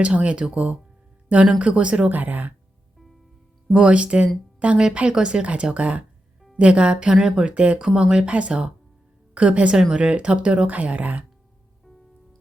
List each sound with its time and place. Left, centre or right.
0.0 s speech: centre
3.7 s speech: centre